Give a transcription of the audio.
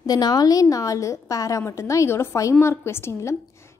இந்த நாலே நாலு பேரா மட்டும்தான் இதோட 5 மார்க் கொஸ்டினில்.